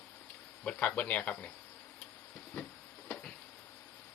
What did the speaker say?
เบิดคักเบิดแน่ครับเนี่ย